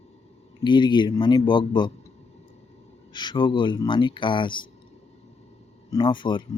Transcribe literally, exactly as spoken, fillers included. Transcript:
গিরগির মানে বকবক। সগোল মানে কাজ। নফর।